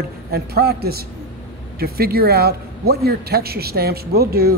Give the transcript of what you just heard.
And practice to figure out what your texture stamps will do.